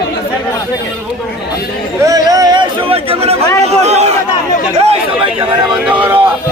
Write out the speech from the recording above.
সবাই ক্যামেরা বন্ধ করো। সবাই ক্যামেরা বন্ধ করো।